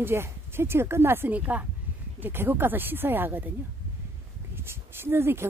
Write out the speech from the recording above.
이제 채취가 끝났으니까 이제 계곡 가서 씻어야 하거든요. 신선생 계곡.